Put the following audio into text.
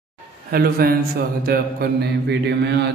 Hello friends, स्वागत है आपका नए वीडियो में। आज।